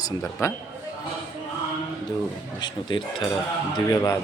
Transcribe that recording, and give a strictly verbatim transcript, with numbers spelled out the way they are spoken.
ಸಂದರ್ಭ ಇದು. ವಿಷ್ಣು ತೀರ್ಥರ ದಿವ್ಯವಾದ.